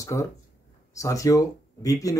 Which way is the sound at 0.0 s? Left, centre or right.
Centre.